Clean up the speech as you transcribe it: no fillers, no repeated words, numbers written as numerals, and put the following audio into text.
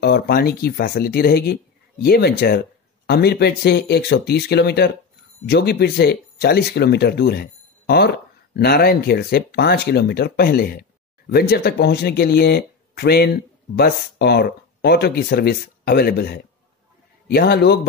और पानी की फैसिलिटी रहेगी। ये वेंचर अमीरपेट से 130 किलोमीटर, जोगीपेट से 40 किलोमीटर दूर है और नारायणखेड़ से 5 किलोमीटर पहले है। वेंचर तक पहुंचने के लिए ट्रेन, बस और ऑटो की सर्विस अवेलेबल है। यहाँ लोग।